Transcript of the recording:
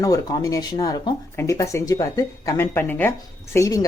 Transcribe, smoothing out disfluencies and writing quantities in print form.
ஒரு காம்பினேஷனாக இருக்கும். கண்டிப்பாக செஞ்சு பார்த்து கமெண்ட் பண்ணுங்க. செய்வீங்க.